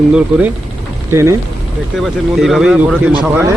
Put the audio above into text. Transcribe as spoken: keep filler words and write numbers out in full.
সুন্দর করে টেনে দেখতে পাচ্ছেন এইভাবেই রূপকে মাপা। সকালে।